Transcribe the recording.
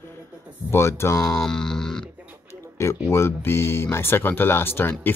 But it will be my second to last turn if